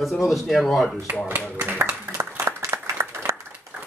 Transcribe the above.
That's another Stan Rogers song, by the way.